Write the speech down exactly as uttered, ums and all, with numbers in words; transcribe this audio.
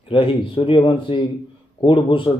રહી. સૂર્યવંશી કુળભૂષણ.